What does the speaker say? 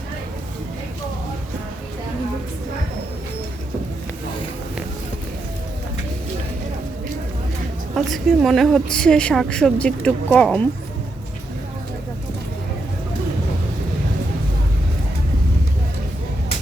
আজকে মনে হচ্ছে শাকসবজি একটু কম।